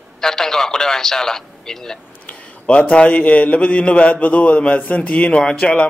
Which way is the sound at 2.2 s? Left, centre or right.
Left.